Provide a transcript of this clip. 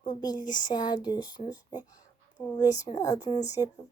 Bu bilgisayar diyorsunuz ve bu resmin adınızı yapıp.